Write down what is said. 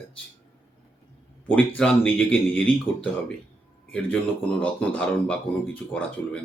যাচ্ছে। পরিত্রাণ নিজেকে নিজেরই করতে হবে, এর জন্য কোনো রত্ন ধারণ বা কোনো কিছু করা চলবে না।